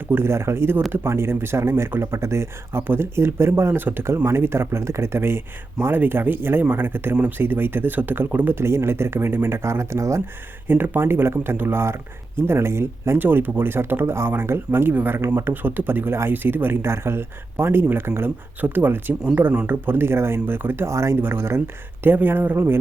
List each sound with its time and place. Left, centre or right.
0.1 s speech: right
10.7 s speech: right